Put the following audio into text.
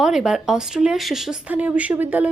এবার অস্ট্রেলিয়ার শীর্ষস্থানীয় বিশ্ববিদ্যালয়।